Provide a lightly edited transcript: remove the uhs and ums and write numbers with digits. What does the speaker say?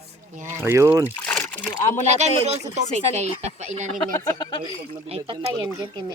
Yan. Ayun. Yung amo natin. Ilagay mo doon sa tubig kay papailalim yan siya. Ay patayan dyan kay may.